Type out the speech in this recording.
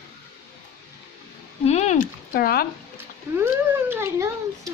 Sarap. I love.